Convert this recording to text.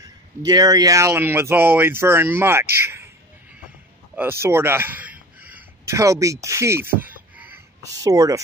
Gary Allan was always very much a sort of Toby Keith sort of.